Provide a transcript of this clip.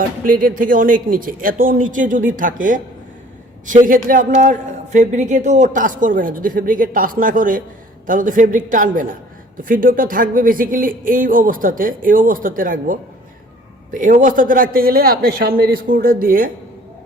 প্লেটের থেকে অনেক নিচে, এত নিচে যদি থাকে সেই ক্ষেত্রে আপনার ফেব্রিকে তো টাচ করবে না। যদি ফেব্রিকে টাচ না করে তাহলে তো ফেব্রিক টানবে না। তো ফিডডকটা থাকবে বেসিক্যালি এই অবস্থাতে রাখবো। তো এই অবস্থাতে রাখতে গেলে আপনি সামনের স্ক্রুটা দিয়ে